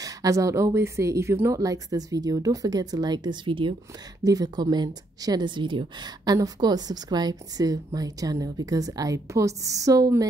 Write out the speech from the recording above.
As I would always say, if you've not liked this video, don't forget to like this video, leave a comment, share this video, and of course subscribe to my channel because I post so many.